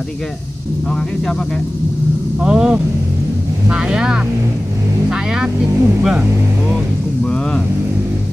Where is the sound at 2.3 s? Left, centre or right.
Centre.